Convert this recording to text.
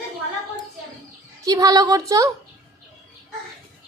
কি ভালো করছো?